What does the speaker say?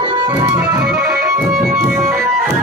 (no speech)